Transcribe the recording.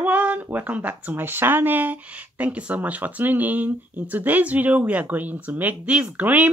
Everyone, welcome back to my channel. Thank you so much for tuning in. In today's video, we are going to make this green